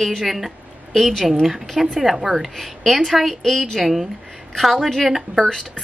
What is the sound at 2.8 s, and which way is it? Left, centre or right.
Speech, centre.